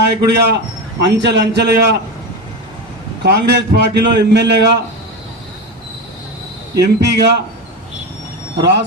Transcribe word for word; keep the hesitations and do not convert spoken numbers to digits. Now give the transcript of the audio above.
నాయకుడిగా అంచెలంచెలుగా కాంగ్రెస్ పార్టీలో ఎమ్మెల్యేగా, ఎంపీగా, రాష్ట్ర.